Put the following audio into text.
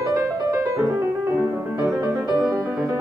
(no speech)